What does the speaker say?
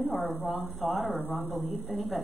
Or a wrong thought or a wrong belief? Anybody?